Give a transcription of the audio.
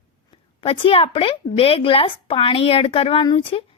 પછી આપણે 2 ગ્લાસ પાણી એડ કરવાનું છે.